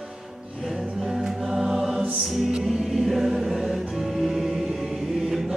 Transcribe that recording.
Jedna si jedina.